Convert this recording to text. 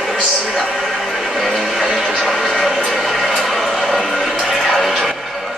湿的。 아직도 사는 사람들 거의 다 좀.